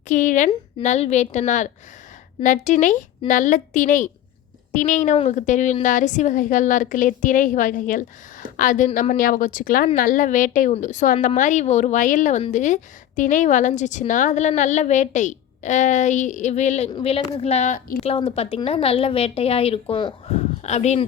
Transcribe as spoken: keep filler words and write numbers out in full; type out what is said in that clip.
கீழன் நல்வேட்டனார். நற்றிணை நல்ல திணை, திணைனா உங்களுக்கு தெரியும், இந்த அரிசி வகைகள்லாம் இருக்கு இல்லையா, திணை வகைகள், அது நம்ம ஞாபகம் வச்சுக்கலாம். நல்ல வேட்டை உண்டு. ஸோ அந்த மாதிரி ஒரு வயலில் வந்து திணை விளைஞ்சிச்சின்னா அதில் நல்ல வேட்டை, விலங் விலங்குகளாக இதுக்கெலாம் வந்து பார்த்திங்கன்னா நல்ல வேட்டையாக இருக்கும் அப்படின்ற.